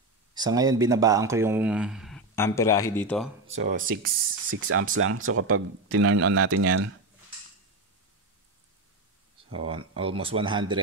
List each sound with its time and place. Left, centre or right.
0.3 s speech: centre
3.8 s speech: right
9.7 s speech: centre